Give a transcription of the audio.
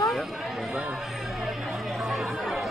Yeah, there's that one.